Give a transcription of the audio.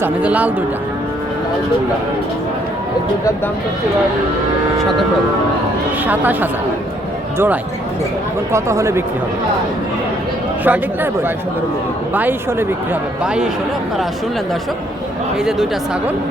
এই যে লাল দুইটা, এই দুটার দাম হচ্ছে ভাই 27,000। 27,000 জোড়ায়। এখন কত হলে বিক্রি হবে? সঠিকটাই বলি, 22 হলে বিক্রি হবে। 22 হলে। আপনারা শুনলেন দর্শক, এই যে দুইটা ছাগল।